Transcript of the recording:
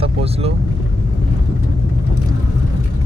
आता पोचलो.